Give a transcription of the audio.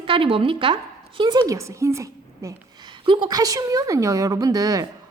색깔이 뭡니까? 흰색이었어요. 흰색. 네. 그리고 칼슘 이온은요, 여러분들.